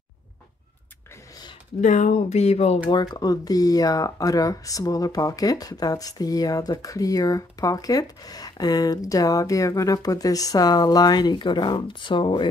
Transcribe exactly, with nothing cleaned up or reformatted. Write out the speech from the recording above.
Now we will work on the uh, other smaller pocket. That's the, uh, the clear pocket, and uh, we are gonna put this uh, lining around so